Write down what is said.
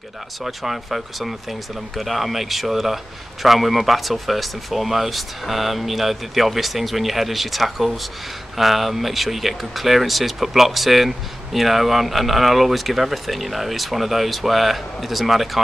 Good at. So I try and focus on the things that I'm good at and make sure that I try and win my battle first and foremost. The obvious things when your headers, your tackles, make sure you get good clearances, put blocks in, and I'll always give everything. It's one of those where it doesn't matter.